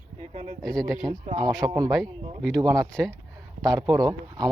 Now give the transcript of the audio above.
এই যে দেখেন আমার স্বপন ভাই ভিডিও বানাচ্ছে, তারপরও।